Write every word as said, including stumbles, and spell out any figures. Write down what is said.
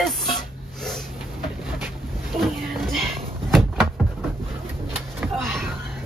And oh.